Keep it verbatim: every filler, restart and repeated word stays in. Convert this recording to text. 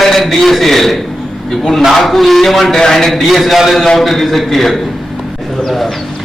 ఆయనకు డిఎస్ వేయాలి. ఇప్పుడు నాకు ఏమంటే ఆయనకు డిఎస్ కాలేదు కాబట్టి రిజెక్ట్ చేయదు. యాక్చువల్గా.